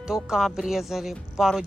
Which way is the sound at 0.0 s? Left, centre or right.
Centre.